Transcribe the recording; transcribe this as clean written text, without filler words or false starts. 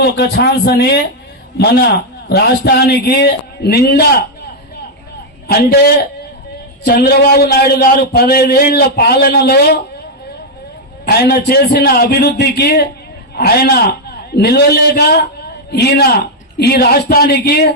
ఒక ఛాన్స్ అని మన రాష్ట్రానికి నిండా అంటే చంద్రబాబు నాయుడు గారు 15 ఏళ్ల పాలనలో ఆయన చేసిన అభివృద్ధికి ఆయన నిలవలేక ఈయన ఈ రాష్ట్రానికి.